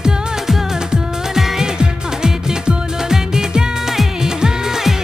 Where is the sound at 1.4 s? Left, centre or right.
Centre.